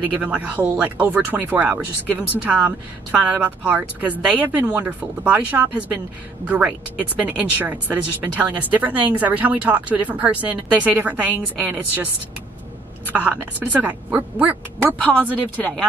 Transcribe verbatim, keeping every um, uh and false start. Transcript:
To give him like a whole, like over twenty-four hours, just give him some time to find out about the parts, because they have been wonderful. The body shop has been great. It's been insurance that has just been telling us different things. Every time we talk to a different person, they say different things, and it's just a hot mess, but it's okay. We're, we're, we're positive today.